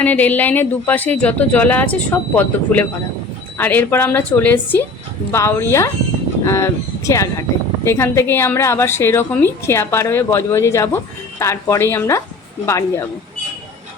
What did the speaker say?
এখানে রেল লাইনের দুপাশেই যত জলা আছে সব পদ্ম ফুলে ভরা। আর এরপর আমরা চলে এসেছি বাউরিয়া খেয়াঘাটে। এখান থেকেই আমরা আবার সেই রকমই খেয়া পার হয়ে বজবজে যাব, তারপরেই আমরা বাড়ি যাব।